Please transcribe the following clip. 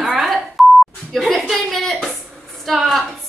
All right. Your 15 minutes starts.